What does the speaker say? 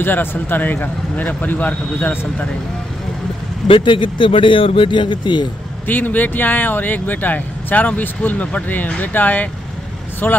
गुजारा चलता रहेगा, मेरे परिवार का गुजारा चलता रहेगा। बेटे कितने बड़े हैं और बेटियां कितनी है? 3 बेटियां हैं और एक बेटा है, चारों भी स्कूल में पढ़ रहे हैं। बेटा है 16।